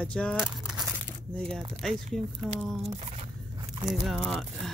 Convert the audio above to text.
Jot. They got the ice cream cone. They got